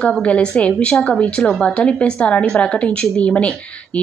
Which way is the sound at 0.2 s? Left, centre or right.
Centre.